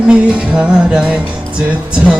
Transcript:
มีค่าใดจะท